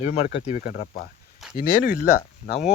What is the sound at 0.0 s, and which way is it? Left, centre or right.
Speech, left.